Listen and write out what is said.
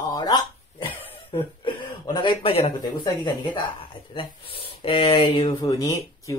あらお腹いっぱいじゃなくて、ウサギが逃げたってね、いう風に、